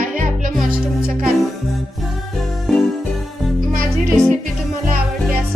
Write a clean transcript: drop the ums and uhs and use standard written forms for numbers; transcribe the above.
आहे आपलं मशरूमचं कालवण. माझी रेसिपी तुम्हाला आवडली असेल.